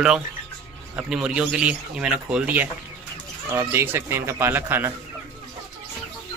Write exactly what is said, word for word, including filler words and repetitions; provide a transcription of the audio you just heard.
रहा हूँ अपनी मुर्गियों के लिए, ये मैंने खोल दिया है और आप देख सकते हैं इनका पालक खाना।